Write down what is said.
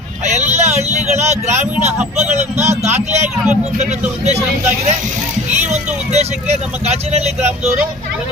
ಆ ಎಲ್ಲ ಹಳ್ಳಿಗಳ ಗ್ರಾಮೀಣ ಹಬ್ಬಗಳನ್ನ ದಾಖಲೆಯಾಗಿಡಬೇಕು ಅಂತಕ್ಕಂಥ ಉದ್ದೇಶ ನಮ್ದಾಗಿದೆ. ಈ ಒಂದು ಉದ್ದೇಶಕ್ಕೆ ನಮ್ಮ ಕಾಚೇನಹಳ್ಳಿ ಗ್ರಾಮದವರು.